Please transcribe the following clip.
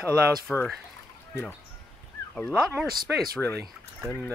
Allows for, you know, a lot more space really than